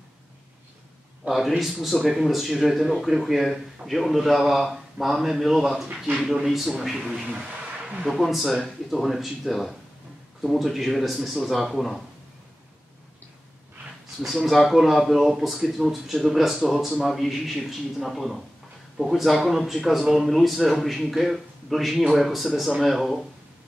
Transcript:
A druhý způsob, jakým rozšiřuje ten okruh, je, že on dodává, máme milovat i ti, kdo nejsou naši bližní. Dokonce i toho nepřítele. K tomu totiž vede smysl zákona. Smyslem zákona bylo poskytnout předobraz toho, co má v Ježíši přijít naplno. Pokud zákon přikazoval miluj svého bližního jako sebe samého,